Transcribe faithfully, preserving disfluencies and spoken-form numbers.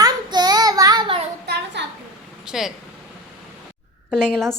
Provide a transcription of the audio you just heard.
வாழைப்பழம் கொடுத்தாலும் சாப்பிடுவேன். சரி. பிள்ளைங்களாம்.